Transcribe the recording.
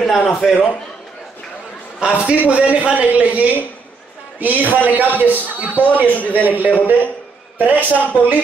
Να αναφέρω, αυτοί που δεν είχαν εκλεγεί ή είχαν κάποιες υπόνοιες ότι δεν εκλέγονται, τρέξαν πολύ.